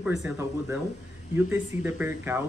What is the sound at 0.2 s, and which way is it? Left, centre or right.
Speech, centre.